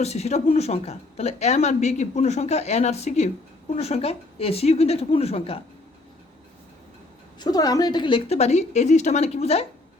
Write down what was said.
C সেটা পূর্ণ সংখ্যা। তাহলে M R B কি পূর্ণ সংখ্যা, এন আর সি কি পূর্ণ সংখ্যা, এ সিও কিন্তু একটা পূর্ণ সংখ্যা। সুতরাং আমরা এটাকে লিখতে পারি, এই জিনিসটা মানে কি বোঝায়?